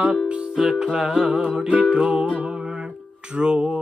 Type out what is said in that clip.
The cloudy door, draw.